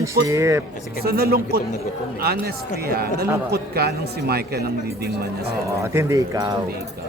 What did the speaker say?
Ship. Kasi So nalungkot, gutom na gutom eh. Honestly ha, nalungkot ka nung si Michael ang leading man niya sa Oo, at hindi ikaw. Hindi ikaw.